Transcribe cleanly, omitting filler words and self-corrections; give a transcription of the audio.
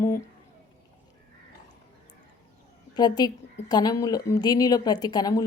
దీనిలో ప్రతి కణములో.